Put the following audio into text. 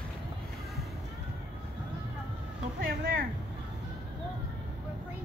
Go play over there. We're playing.